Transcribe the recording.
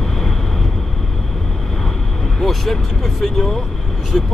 Bon, je suis un petit peu feignant, j'ai pas